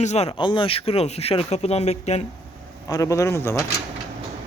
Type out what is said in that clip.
Var. Allah'a şükür olsun. Şöyle kapıdan bekleyen arabalarımız da var.